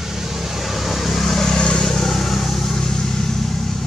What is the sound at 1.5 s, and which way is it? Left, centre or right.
Vehicle, left.